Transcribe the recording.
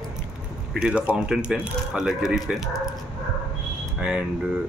It is a fountain pen, a luxury pen, and